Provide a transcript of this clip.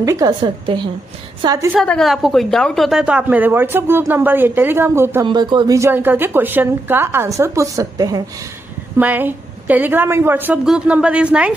भी कर सकते हैं। साथ ही साथ अगर आपको कोई डाउट होता है तो आप मेरे WhatsApp group number या Telegram group number को भी ज्वाइन करके क्वेश्चन का आंसर पूछ सकते हैं। My Telegram and WhatsApp group number is 9।